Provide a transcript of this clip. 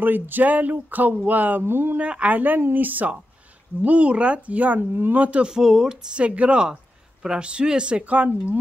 Rixhalu kawwamuna ala nisa. Burrat janë më të fortë se gratë, për arsye se kanë.